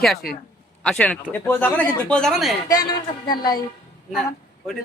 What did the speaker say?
আসি, আসেন একটু। যাবে না কিন্তু, যাবে না। দেন আমার কাছে দেন লাইট। না।